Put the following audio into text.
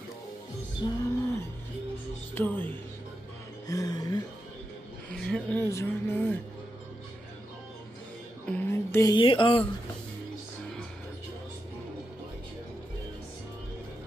Story. There you are.